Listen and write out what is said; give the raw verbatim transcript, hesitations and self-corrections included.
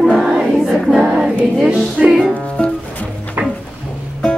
Из окна видишь ты.